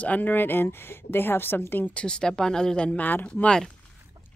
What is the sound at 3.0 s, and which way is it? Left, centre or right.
Speech, left.